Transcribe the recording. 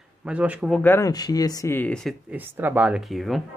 Mas eu acho que eu vou garantir esse trabalho aqui, viu?